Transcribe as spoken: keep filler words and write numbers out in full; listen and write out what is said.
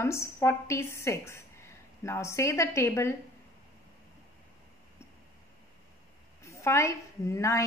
Comes forty-six. Now say the table five nine.